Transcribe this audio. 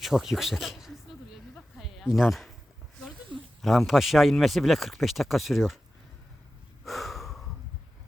Çok yüksek. Taşın üstünde duruyor. Bir bak kayaya. İnan. Gördün mü? Rampa aşağı inmesi bile 45 dakika sürüyor.